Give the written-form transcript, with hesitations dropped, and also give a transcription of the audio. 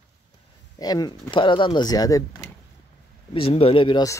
Hem paradan da ziyade bizim böyle biraz